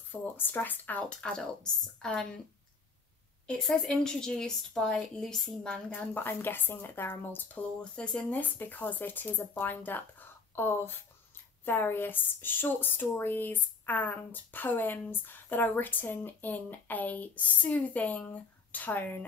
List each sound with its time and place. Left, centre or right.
0.1 s a woman's voice: left
1.2 s a woman's voice: centre
3.4 s a woman's voice: centre
5.9 s a woman's voice: left
6.2 s a woman's voice: left
7.8 s a woman's voice: centre
8.3 s a woman's voice: left